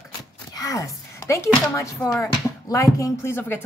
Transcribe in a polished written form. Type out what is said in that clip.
Yes. Thank you so much for liking. Please don't forget to